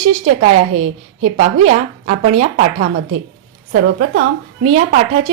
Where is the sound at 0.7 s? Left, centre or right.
Right.